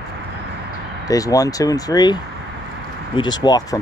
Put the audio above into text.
Days 1, 2, and 3, we just walk from